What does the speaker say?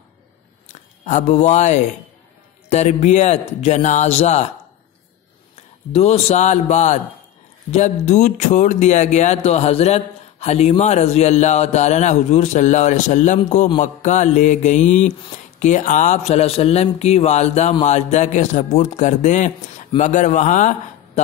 अबवाए, तरबियत, जनाजा। 2 साल बाद जब दूध छोड़ दिया गया तो हज़रत हलीमा रज़ी अल्लाह ताला ने हुज़ूर सल्लल्लाहु अलैहि वसल्लम को मक्का ले गईं कि आप सल्लल्लाहु अलैहि वसल्लम की वालदा माजदा के सपुर्द कर दें, मगर वहाँ।